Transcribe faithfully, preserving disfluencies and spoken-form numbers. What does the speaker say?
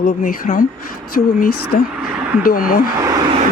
Головний храм цього міста, дому.